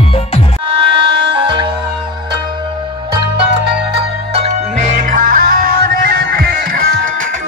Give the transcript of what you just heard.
(no speech)